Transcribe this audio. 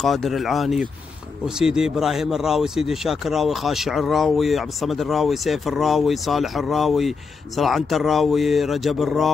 قادر العاني، وسيدي إبراهيم الراوي، سيدي شاكر الراوي، خاشع الراوي، عبد الصمد الراوي، سيف الراوي، صالح الراوي، صلاح عنتر الراوي، رجب الراوي.